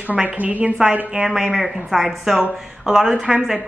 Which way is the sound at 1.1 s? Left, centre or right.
Centre.